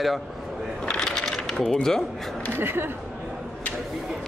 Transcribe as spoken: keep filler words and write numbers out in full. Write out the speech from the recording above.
Runter.